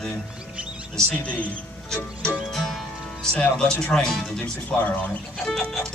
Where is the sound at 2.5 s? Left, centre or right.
Centre.